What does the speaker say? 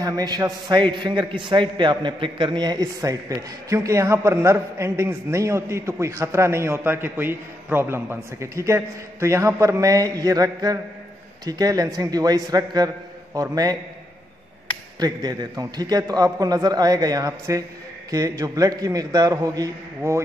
हमेशा side, finger की side पे आपने प्रिक करनी है, इस साइड पे, क्योंकि यहाँ पर नर्व एंडिंग्स नहीं होती तो कोई ख़तरा नहीं होता कि कोई प्रॉब्लम बन सके, ठीक है। तो यहाँ पर मैं ये रख कर, ठीक है, लेंसिंग डिवाइस रख कर और मैं प्रिक दे देता हूँ, ठीक है। तो आपको नज़र आएगा यहाँ से कि जो ब्लड की मिकदार होगी वो।